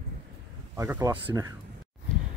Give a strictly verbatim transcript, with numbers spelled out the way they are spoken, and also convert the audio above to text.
Aika klassinen.